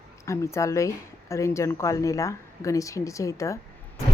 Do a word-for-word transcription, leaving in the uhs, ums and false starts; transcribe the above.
आम्ही चाललो आहे रेंजन कॉलनीला, गणेश खिंडीच्या इथं.